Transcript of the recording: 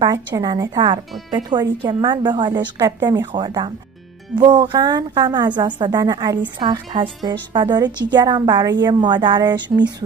بچه ننه تر بود، به طوری که من به حالش غبطه می‌خوردم. واقعا غم از دست دادن علی سخت هستش و داره جیگرم برای مادرش می‌سوزه.